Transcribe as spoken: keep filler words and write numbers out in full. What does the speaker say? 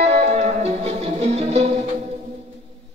(no speech)